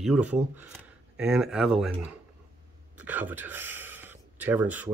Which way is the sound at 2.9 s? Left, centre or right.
Centre.